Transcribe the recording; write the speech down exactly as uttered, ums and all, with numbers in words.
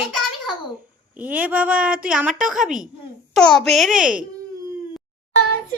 এটা আমি খাবো। এ বাবা, তুই আমারটাও খাবি? তবে রে।